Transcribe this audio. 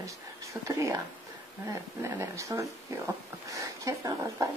Στο 3. Ναι, στο 2. Και να μας βάλει.